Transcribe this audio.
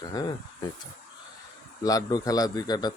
হ্যাঁ, এই তো লাড্ডু খেলা 2 কাটা।